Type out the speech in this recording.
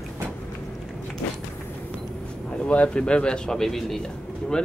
Ahí le voy a dar el primer beso a Baby Leah. You ready?